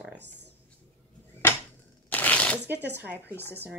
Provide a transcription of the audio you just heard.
Taurus. Let's get this High Priestess in